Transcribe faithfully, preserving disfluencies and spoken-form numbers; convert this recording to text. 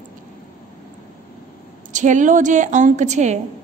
છેલ્લો જે અંક છે.